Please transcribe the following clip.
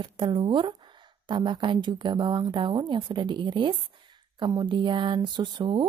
Telur, tambahkan juga bawang daun yang sudah diiris, kemudian susu.